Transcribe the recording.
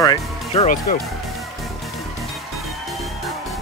Alright, sure, let's go.